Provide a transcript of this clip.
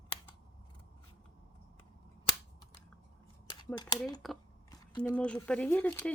Батарейка не можу перевірити.